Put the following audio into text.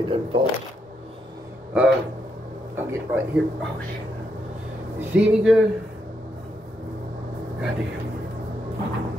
It doesn't fall. I'll get right here. Oh shit. You see me good? God damn.